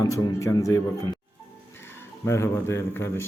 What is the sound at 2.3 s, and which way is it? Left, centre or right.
Speech, centre.